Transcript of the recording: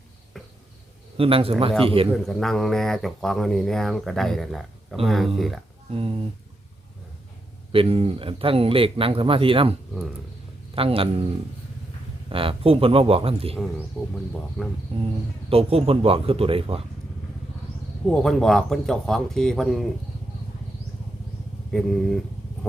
คือนั่งสมาธิเห็น แล้วเพิ่นก็นั่งแน่เจ้าของอันนี้แน่มันก็ได้นั่นแหละก็มาจั่งซี้ล่ะ เป็นทั้งเลขนั่งสมาธินำ อืม ทั้งอันภูมิเพิ่นมาบอกนำติ อืมผู้มันบอกนำ ตัวภูมิเพิ่นบอกคือตัวใดพ่อ ผู้เพิ่นบอกเพิ่นเจ้าของที่เพิ่นเป็น